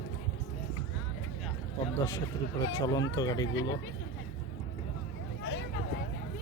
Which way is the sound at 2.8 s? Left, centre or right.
Centre.